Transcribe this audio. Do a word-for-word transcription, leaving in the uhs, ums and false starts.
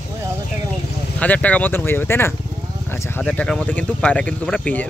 হাজার টাকার মতন হয়ে যাবে, তাই না? আচ্ছা, হাজার টাকার মতো কিন্তু পায়রা কিন্তু তোমরা পেয়ে যাবে।